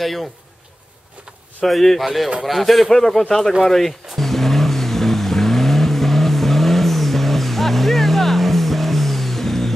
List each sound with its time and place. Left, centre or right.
0.0 s a man's voice: centre
1.7 s a man's voice: centre
2.0 s a man's voice: centre
3.2 s speech: centre
4.2 s vehicle: centre